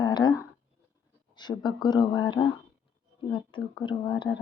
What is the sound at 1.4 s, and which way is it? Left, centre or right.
Speech, centre.